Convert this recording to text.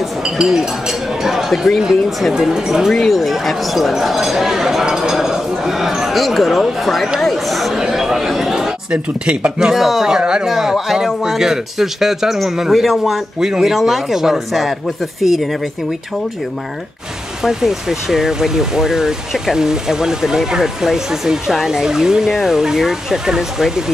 Bean. The green beans have been really excellent. And good old fried rice. Them to take, but No, forget it. I don't want it. I don't want it. Forget it. There's heads. I don't want none of that. We don't want. We don't like it when it's that with the feet and everything. We told you, Mark. One thing's for sure, when you order chicken at one of the neighborhood places in China, you know your chicken is going to be